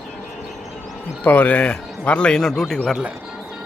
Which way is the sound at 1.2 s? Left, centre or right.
Left.